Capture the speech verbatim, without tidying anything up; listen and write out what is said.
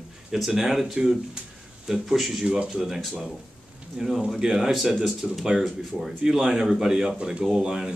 It's an attitude that pushes you up to the next level. You know, again, I've said this to the players before. If you line everybody up at a goal line and